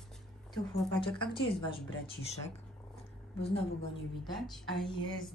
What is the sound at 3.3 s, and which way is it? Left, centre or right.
Speech, centre.